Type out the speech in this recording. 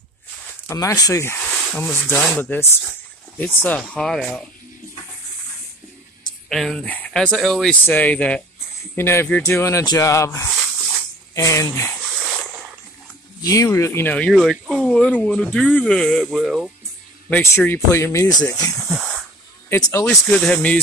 I'm actually almost done with this. It's hot out. And as I always say that, if you're doing a job and you're like, oh, I don't want to do that. Well, make sure you play your music. It's always good to have music.